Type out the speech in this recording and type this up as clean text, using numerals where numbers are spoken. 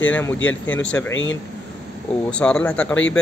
موديل 72، وصار لها تقريبا.